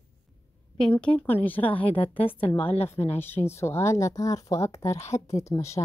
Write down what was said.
بإمكانكم إجراء هيدا ال test المؤلف من 20 سؤال لتعرفوا أكثر حدة مشاعر.